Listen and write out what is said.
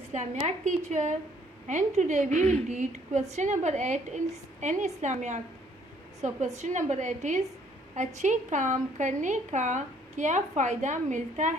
Islamiyat teacher, and today we will read question number 8 in Islamiyat. So question number 8 is, अच्छे काम करने का क्या फ़ायदा मिलता?